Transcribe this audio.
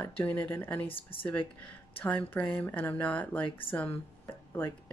Doing it in any specific time frame, and I'm not like some like